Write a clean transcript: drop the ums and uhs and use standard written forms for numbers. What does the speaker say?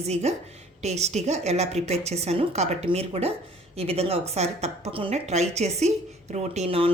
ఈజీగా టేస్టీగా ఎలా ప్రిపేర్ చేశాను. కాబట్టి మీరు కూడా ఈ విధంగా ఒకసారి తప్పకుండా ట్రై చేసి రోటీ, నాన్.